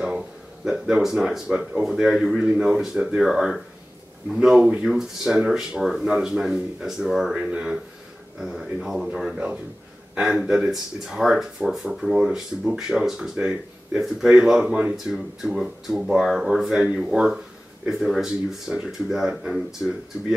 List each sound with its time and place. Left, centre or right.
0.7 s speech: centre
4.6 s speech: centre
4.8 s speech: centre